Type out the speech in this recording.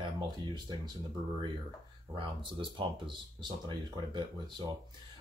Have multi-use things in the brewery or around. So this pump is something I use quite a bit with. So.